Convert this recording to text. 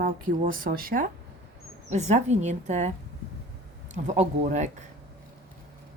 Kawałki łososia zawinięte w ogórek.